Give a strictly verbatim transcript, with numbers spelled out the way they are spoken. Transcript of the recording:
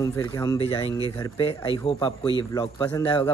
घूम फिर के हम भी जाएंगे घर पे। I hope आपको ये व्लॉग पसंद आया होगा।